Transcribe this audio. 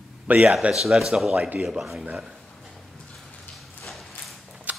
But yeah, that's the whole idea behind that.